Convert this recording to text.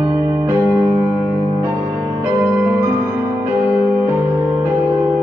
(no speech)